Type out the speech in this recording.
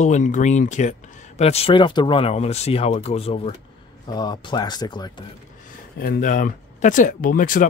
And green kit, but that's straight off the runner. I'm going to see how it goes over plastic like that. And that's it. We'll mix it up.